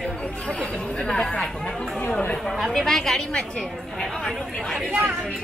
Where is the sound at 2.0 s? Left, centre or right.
Left.